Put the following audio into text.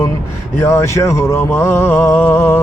Ya şehru.